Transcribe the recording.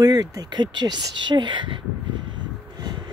Weird, they could just share.